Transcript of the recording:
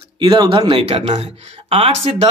इधर उधर नहीं करना है। 8 से 10।